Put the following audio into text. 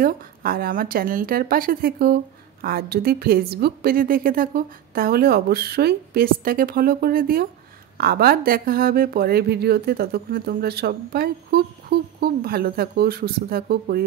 আর আমার চ্যানেলটার পাশে থেকো। আর যদি ফেসবুক পেজে দেখে থাকো তাহলে অবশ্যই পেজটাকে ফলো করে দিও। আবার দেখা হবে পরের ভিডিওতে। ততক্ষণে তোমরা সবাই খুব খুব খুব ভালো থাকো, সুস্থ থাকো।